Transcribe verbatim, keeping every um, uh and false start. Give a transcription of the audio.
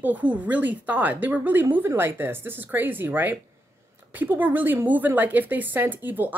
Who really thought they were really moving like this. This is crazy, right? People were really moving like if they sent evil